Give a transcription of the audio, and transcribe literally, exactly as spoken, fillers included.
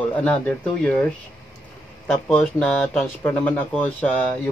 Another two years. Tapos na-transfer naman ako sa.